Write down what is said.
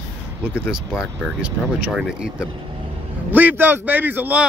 Look at this black bear. He's probably trying to eat them. Leave those babies alone!